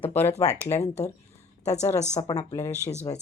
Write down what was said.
तर परत वाटल्यानंतर त्याचा रस्सा पण आपल्याला शिजवायचा.